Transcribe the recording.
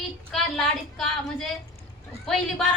इतका लाड, इतका म्हणजे पहिली बार.